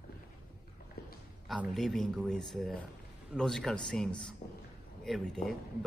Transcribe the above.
I'm living with logical things every day.